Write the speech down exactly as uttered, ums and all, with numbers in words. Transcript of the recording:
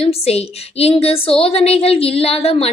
செய். இங்கு சோதனைகள் இல்லாத.